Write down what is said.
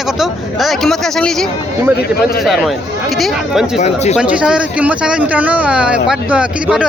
करतो. दादा, किंमत काय सांगली याची? किंमत हिची 25,000 माहिती. किती? 25. 25,000 किंमत सांगा मित्रांनो. पाट किती पाट?